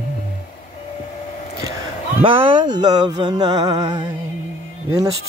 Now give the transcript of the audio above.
My love and I in a